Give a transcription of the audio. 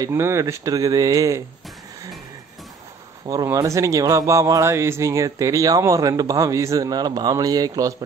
இன்னும் அடிச்சுட்டு இருக்குது. ஒரு மனுஷனுக்கு எவ்வளோ பாமாடா வீசுவீங்க? தெரியாமல் ஒரு 2 பாம் வீசுறதுனால பாமலையே க்ளோஸ்.